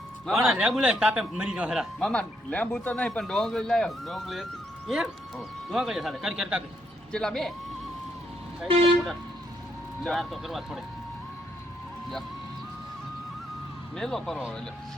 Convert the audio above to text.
માણા લેબુ લાય, તાપે મરી ગયો હેરા. મામા, લેંબુ તો નહીં પણ ડોંગળી લાયો, ડોંગળી હતી. એમ? હો. ડોંગળી ચાલે, કર કર કાક. ચેલા બે? કઈ મોટા. ચાર તો કરવા જ પડે. લ્યો. મેલો પરો હવે, લ્યો.